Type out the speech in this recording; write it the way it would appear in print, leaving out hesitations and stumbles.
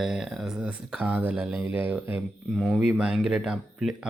കാതൽ അല്ലെങ്കിൽ മൂവി ഭയങ്കരമായിട്ട്.